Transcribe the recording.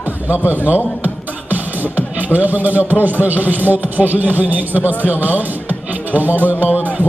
Na pewno. To ja będę miał prośbę, żebyśmy odtworzyli wynik Sebastiana, bo mamy małe.